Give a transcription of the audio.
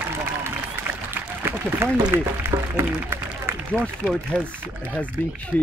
Okay, finally, George Floyd has been killed.